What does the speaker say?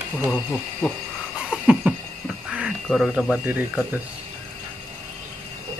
Gorong sempat direcord terus.